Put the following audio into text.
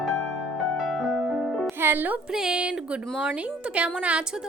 Hello friend, good morning. তো কেমন আছো?